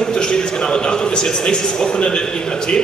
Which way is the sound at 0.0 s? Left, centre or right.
Centre.